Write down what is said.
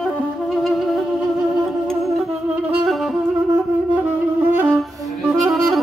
(no speech)